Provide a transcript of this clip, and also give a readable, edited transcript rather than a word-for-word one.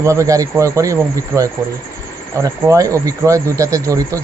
ভাবে গাড়ি ক্রয় করি এবং বিক্রয় করি। আমরা ক্রয় ও বিক্রয় দুইটাতে জড়িত।